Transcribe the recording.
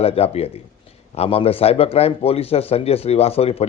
લાલચ આપી હતી. આ મામલે સાયબર ક્રાઇમ પોલીસે સંજય શ્રીવાસ્તવની ફરિયાદ.